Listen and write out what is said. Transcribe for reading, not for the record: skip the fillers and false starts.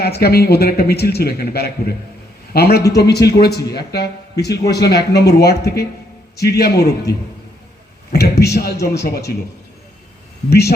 আজকে আমি ওদের একটা মিছিল ছিল এখানে ব্যারাকপুরে, আমরা দুটো মিছিল করেছি। একটা মিছিল করেছিলাম 1 নম্বর ওয়ার্ড থেকে চিড়িয়া মোড় অব্দি, একটা বিশাল জনসভা ছিল, বিশাল।